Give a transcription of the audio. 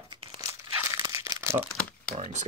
Oh, Roaring Sky.